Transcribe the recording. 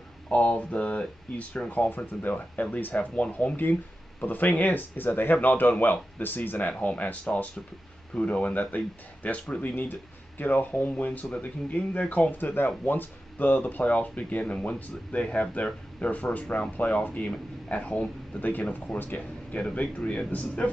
of the Eastern Conference, and they'll at least have one home game. But the thing is that they have not done well this season at home at Stade Saputo, and that they desperately need to get a home win so that they can gain their confidence that once the playoffs begin and once they have their first round playoff game at home, that they can of course get a victory. And this is definitely